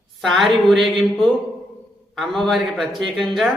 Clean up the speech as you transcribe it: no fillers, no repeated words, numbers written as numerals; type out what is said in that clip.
సారి ఊరేగింపు అమ్మవారికి ప్రత్యేకంగా.